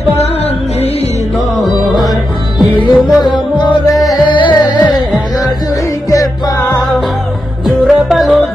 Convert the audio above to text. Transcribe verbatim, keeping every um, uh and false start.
বান্ধি লয় কিনো মৰমৰে এনাজৰীকে পাওঁ জোৰে।